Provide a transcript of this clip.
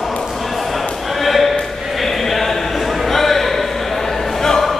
Ready? Go!